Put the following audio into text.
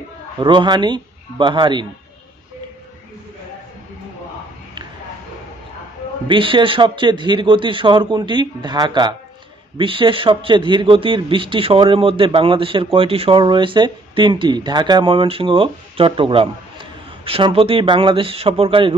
রোহানি, বাহারিন। বিশ্বের সবচেয়ে ধীর গতির শহর কোনটি? ঢাকা। বিশ্বের সবচেয়ে ধীর গতির 20টি শহরের মধ্যে বাংলাদেশের কয়টি শহর রয়েছে? 3টি, ঢাকা, ময়মনসিংহ ও চট্টগ্রাম। সম্প্রতি বাংলাদেশ সফরকারী।